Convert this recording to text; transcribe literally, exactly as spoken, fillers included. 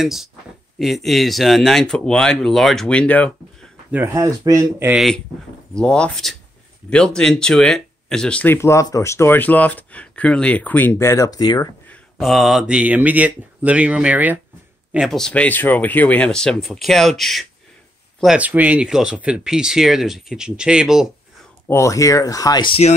It is uh, nine foot wide with a large window. There has been a loft built into it as a sleep loft or storage loft. Currently a queen bed up there. Uh, the immediate living room area, ample space for over here. We have a seven foot couch, flat screen. You could also fit a piece here. There's a kitchen table all here, high ceiling.